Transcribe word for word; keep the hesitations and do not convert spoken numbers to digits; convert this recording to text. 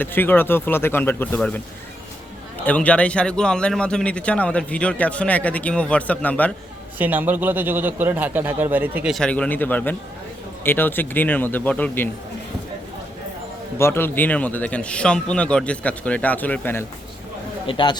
Three quarter অথবা ফুলাতে convert করতে পারবেন। এবং যারা এই শাড়িগুলো অনলাইনের মাধ্যমে নিতে চান, আমাদের ভিডিওর ক্যাপশনে একাধিক imo WhatsApp number, সেই নাম্বারগুলোতে যোগাযোগ করে ঢাকা, ঢাকার বাইরে থেকে এই শাড়িগুলো নিতে পারবেন। এটা হচ্ছে গ্রিনের মধ্যে, bottle green, bottle গ্রিনের মধ্যে দেখেন সম্পূর্ণ গর্জিয়াস কাজ করে। এটা আঁচলের প্যানেল, এটা আঁচল।